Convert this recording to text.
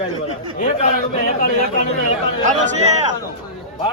91 રૂપિયા, 91, 91, 91.